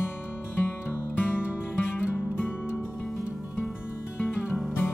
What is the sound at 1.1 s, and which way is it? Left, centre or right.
Music, left.